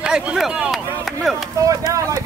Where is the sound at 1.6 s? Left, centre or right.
Right.